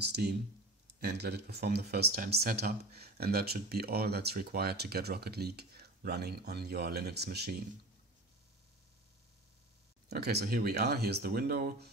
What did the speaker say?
Steam and let it perform the first time setup, and that should be all that's required to get Rocket League running on your Linux machine. Okay, so here we are, here's the window.